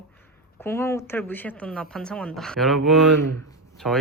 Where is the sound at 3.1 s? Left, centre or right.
Right.